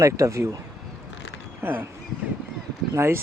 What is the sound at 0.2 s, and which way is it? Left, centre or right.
Speech, right.